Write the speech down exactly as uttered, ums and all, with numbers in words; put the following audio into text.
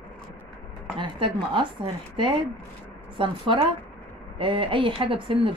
هنحتاج مقص، هنحتاج صنفرة، آه، اي حاجة بسن.